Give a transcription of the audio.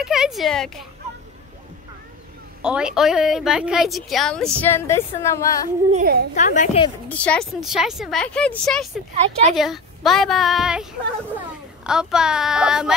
Berkaycık. Oy oy oy Berkaycık, yanlış yöndesin ama. Tamam Berkay, düşersin düşersin Berkay, düşersin. Hadi bay bay. Hoppa.